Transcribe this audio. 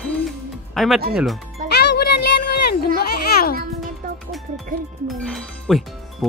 Ayo Met ini loh. L kemudian lihat kemudian bentuk L. Namanya toko burger gimana? Wih,